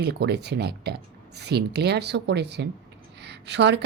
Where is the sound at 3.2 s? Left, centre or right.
Right.